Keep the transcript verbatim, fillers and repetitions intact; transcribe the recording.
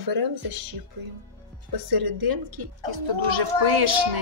Беремо, защіпуємо посерединки. Тісто дуже пишне.